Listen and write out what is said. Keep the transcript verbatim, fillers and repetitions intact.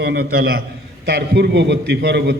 তাআলা তার পূর্ববর্তী পরবর্তী।